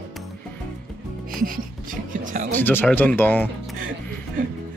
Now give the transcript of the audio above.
진짜 잘 잔다.